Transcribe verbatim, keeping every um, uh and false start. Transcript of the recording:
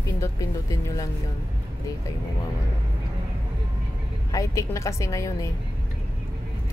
Pindot-pindutin nyo lang yun. Hindi kayo mawawala. High-tech na kasi ngayon eh.